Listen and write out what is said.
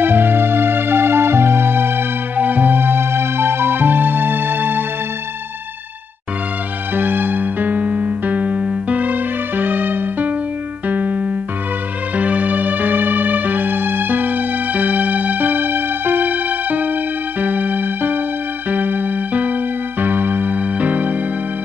(no speech)